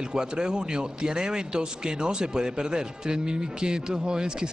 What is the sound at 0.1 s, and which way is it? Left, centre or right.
A man's voice, centre.